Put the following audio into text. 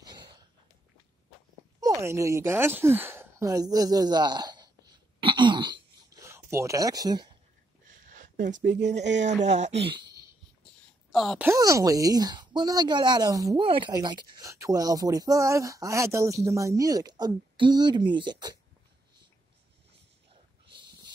Morning to you guys. This is Vortex speaking, and apparently when I got out of work at like 12:45, I had to listen to my music, a good music.